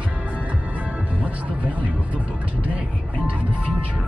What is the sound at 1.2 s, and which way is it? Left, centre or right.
Speech, right.